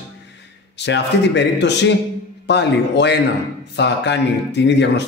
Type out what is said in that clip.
Σε αυτή την περίπτωση πάλι ο 1 θα κάνει την ίδια γνωστή.